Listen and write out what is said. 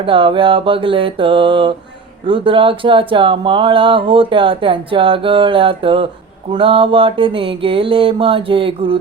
डाव्या बगलेत, रुद्राक्षाच्या माळा होत्या त्यांच्या गळ्यात. कुणा वाटेने गेले माझे गुरु.